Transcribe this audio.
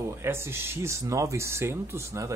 SX900, né, da